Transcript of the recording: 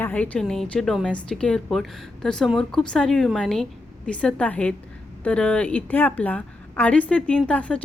आहे चेन्नईचे domestic airport. तर समोर खूप सारी विमाने दिसत आहेत. तर इथे आपला 2.5 ते 3 तासाच्या.